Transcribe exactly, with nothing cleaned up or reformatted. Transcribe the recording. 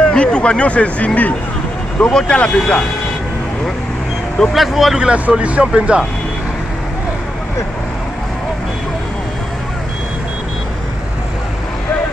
Mituka nyonso ezindi, tokotala mpenza. To place mpo balukela solution mpenza.